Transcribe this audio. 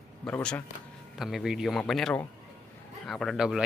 બરાબર છે? તમે વિડીયોમાં બને રહો. આપણે ડબલો.